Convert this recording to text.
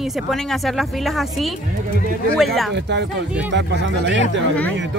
Y se ponen a hacer las filas así. Huela. De estar pasando la gente, los niños y todo.